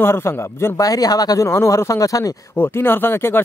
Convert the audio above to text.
अणुहरूसँग, जुन बाहिरी हावाका जुन अणुहरूसँग छ नि, हो तिनीहरूसँग के गर्छ?